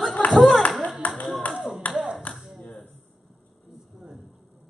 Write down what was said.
With maturity. With maturity, yes. Yes. Good.